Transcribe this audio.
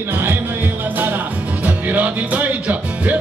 Eno je ladara, šta ti radi Dajđa?